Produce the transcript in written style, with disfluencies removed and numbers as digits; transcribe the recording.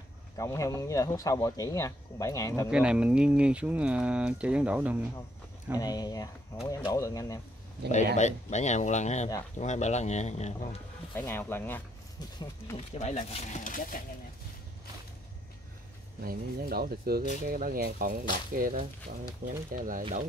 Cộng thêm với là thuốc sâu bọ chỉ nha, cũng 7 ngày. Cái này mình nghiêng nghiêng xuống cho dán đổ được không? Cái này không có dán đổ được nha anh em. 7 ngày một lần ha em. Dạ. Chứ không phải 7 lần ngày phải không? 7 ngày một lần nha. Chứ 7 lần một ngày là chết anh em. Này muốn dán đổ thì cưa cái đó ngang, còn đọt kia đó, còn nhánh cho lại đổ.